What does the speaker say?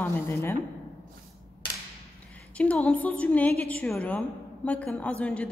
Devam edelim. Şimdi olumsuz cümleye geçiyorum. Bakın az önce